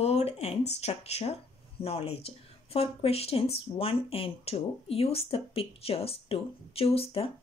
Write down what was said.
Word and structure knowledge. For questions 1 and 2, use the pictures to choose the